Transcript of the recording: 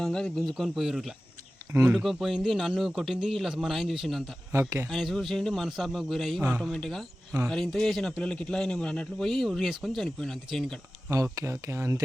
గుంజుకొని పోయారు ఇట్లా. గుంజుకొని పోయింది, నన్ను కొట్టింది. ఇట్లా మా నాయన చూసిండు అంతా. ఆయన చూసిండు, మనస్తాపకు గురయ్యి ఆటోమేటిక్గా మరి ఇంత చేసి నా పిల్లలకి ఇట్లా అయినా అన్నట్లు పోయి ఉరి వేసుకొని చనిపోయిండు అంతే చేను కాడ. ఓకే ఓకే అంతే.